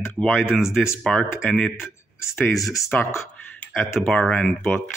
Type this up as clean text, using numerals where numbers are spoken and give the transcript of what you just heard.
Widens this part and it stays stuck at the bar end. But